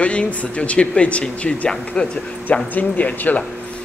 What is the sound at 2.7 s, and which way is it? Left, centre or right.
Speech, left.